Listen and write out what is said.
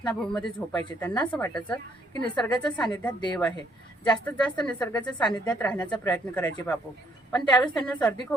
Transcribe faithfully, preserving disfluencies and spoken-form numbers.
भूमीमध्ये झोपायचे. त्यांना असं वाटायचं की निसर्गाच्या सानिध्यात देव आहे. जास्तीत जास्त निसर्गाच्या सानिध्यात राहण्याचा प्रयत्न करायचे बापू. पण त्यावेळेस त्यांना सर्दी.